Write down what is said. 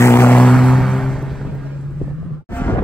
(no speech)